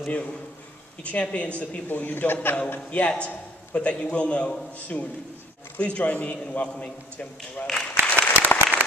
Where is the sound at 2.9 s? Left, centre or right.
Left.